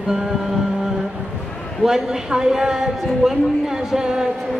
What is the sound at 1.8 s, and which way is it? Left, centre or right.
Speech, centre.